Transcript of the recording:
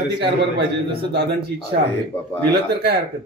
कारभार पाहिजे, जसं दादांची इच्छा आहे. बाबा. दिलं तर काय हरकत.